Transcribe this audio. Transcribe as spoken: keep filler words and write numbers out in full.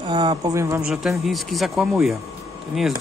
A powiem Wam, że ten chiński zakłamuje. To nie jest.